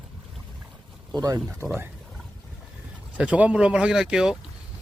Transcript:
또라이입니다. 또라이. 자, 조감으로 한번 확인할게요.